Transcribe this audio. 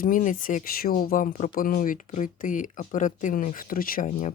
Зміниться, якщо вам пропонують пройти оперативне втручання.